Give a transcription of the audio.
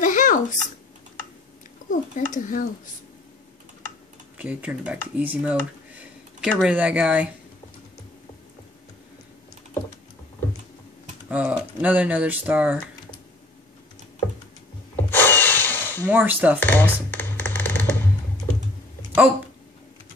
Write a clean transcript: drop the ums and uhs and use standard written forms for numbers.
A house. Cool, that's a house. Okay, turn it back to easy mode. Get rid of that guy. Another nether star. More stuff, awesome. Oh!